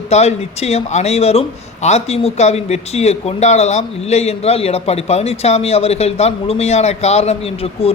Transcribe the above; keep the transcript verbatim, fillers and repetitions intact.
நிச்சயம் அனைவரும் அதிமுகவின் வெற்றியை கொண்டாடலாம். இல்லை என்றால் எடப்பாடி பழனிசாமி அவர்கள் தான் முழுமையான காரணம் என்று கூறி.